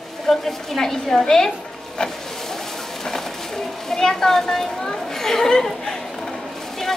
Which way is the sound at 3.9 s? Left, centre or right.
Centre.